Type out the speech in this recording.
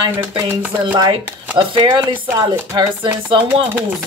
Things in life, a fairly solid person, someone who's